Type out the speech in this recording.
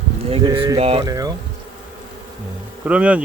네, 그렇습니다. 그러네요. 그러면.